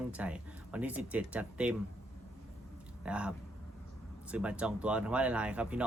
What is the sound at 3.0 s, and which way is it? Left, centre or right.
Speech, centre.